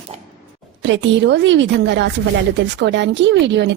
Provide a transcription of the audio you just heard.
ప్రతిరోజు ఈ విధంగా రాశి ఫలాలు తెలుసుకోవడానికి వీడియోని